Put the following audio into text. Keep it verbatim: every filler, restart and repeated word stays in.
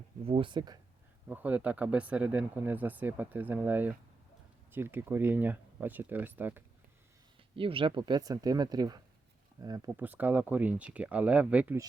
Вусик. Виходить так, аби серединку не засипати землею. Тільки коріння. Бачите, ось так. І вже по п'ять сантиметрів попускала корінчики, але виключно.